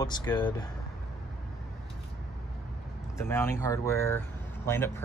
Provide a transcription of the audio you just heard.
Looks good. The mounting hardware lined up